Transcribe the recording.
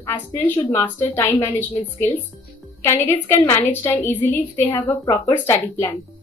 Aspirants should master time management skills. Candidates can manage time easily if they have a proper study plan.